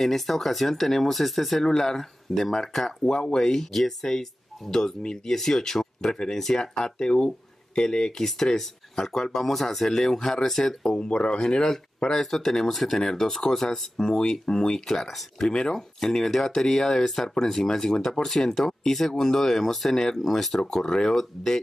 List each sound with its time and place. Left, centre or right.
0.0 s speech: centre
3.1 s speech: left
3.3 s speech: centre
11.1 s speech: left
11.4 s speech: centre
14.9 s speech: centre